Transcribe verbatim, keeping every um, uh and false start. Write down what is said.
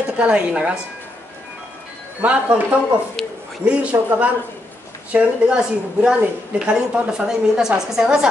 Kala nagaas maa konton qof miirsho qabaan sheeni dhigaasii guraane dhikaliintoo dhafaday miilasaas ka seedasa.